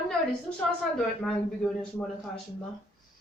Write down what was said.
Öyle istedim. Şu an sen de öğretmen gibi görünüyorsun bu arada karşımda.